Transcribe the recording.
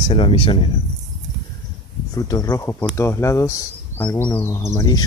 Selva misionera. Frutos rojos por todos lados, algunos amarillos.